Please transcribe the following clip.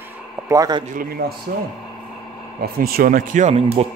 A placa de iluminação, ela funciona aqui, ó,